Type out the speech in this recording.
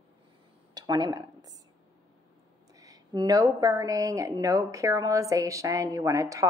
20 minutes. No burning, no caramelization. You want to toss.